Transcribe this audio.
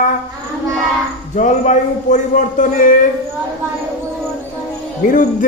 জলবায়ু পরিবর্তনের বিরুদ্ধে।